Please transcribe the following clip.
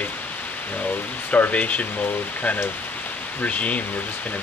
You know, starvation mode kind of regime. We're just going to